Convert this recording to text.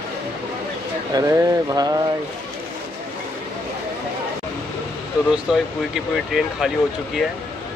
अरे भाई, तो दोस्तों अभी पूरी की पूरी ट्रेन खाली हो चुकी है।